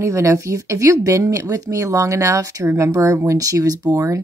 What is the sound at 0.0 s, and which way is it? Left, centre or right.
A woman's voice, right.